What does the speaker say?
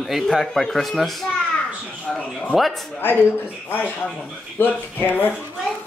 8-pack by Christmas? I don't know. What? I do, because I have one. Look, camera.